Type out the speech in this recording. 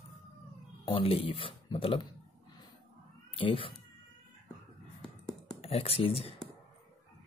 Only if, मतलब if x is।